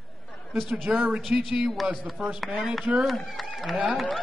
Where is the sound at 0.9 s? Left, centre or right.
Right.